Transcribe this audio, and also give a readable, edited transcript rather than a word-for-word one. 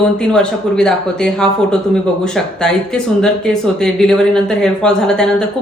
2-3 वर्षापूर्वी दाखवते. हा फोटो तुम्ही बघू शकता. इतके सुंदर केस होते. डिलिव्हरी नंतर हेअरफॉल झाला, त्यानंतर खूप.